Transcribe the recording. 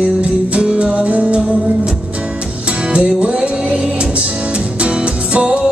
People all alone, they wait for.